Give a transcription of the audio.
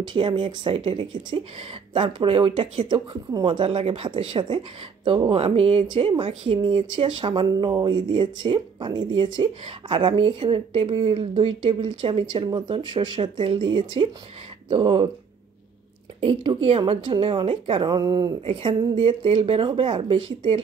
উঠিয়ে আমি এক সাইডে রেখেছি। তারপরে ওইটা খেতেও খুব মজা লাগে ভাতের সাথে। তো আমি এই যে মাখিয়ে নিয়েছি আর সামান্য দিয়েছি, পানি দিয়েছি। আর আমি এখানে 2 টেবিল চামচের মতন সরষের তেল দিয়েছি। তো এইটুকুই আমার জন্য অনেক, কারণ এখান দিয়ে তেল বের হবে আর বেশি তেল।